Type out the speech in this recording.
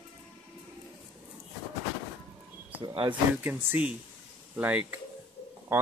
So as you can see, like all